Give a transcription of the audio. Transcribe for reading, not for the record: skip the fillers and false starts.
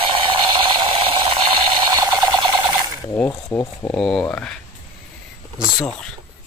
Oho, zo'r.